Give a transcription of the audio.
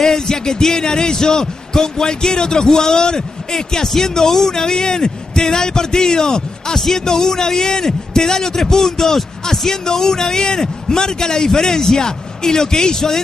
Que tiene Arezo con cualquier otro jugador es que haciendo una bien te da el partido, haciendo una bien te da los tres puntos, haciendo una bien marca la diferencia. Y lo que hizo adentro.